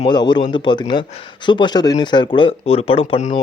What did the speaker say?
போது அவர் வந்து பார்த்தீங்கன்னா super star Rajini sir கூட ஒரு படம் பண்ணணும்.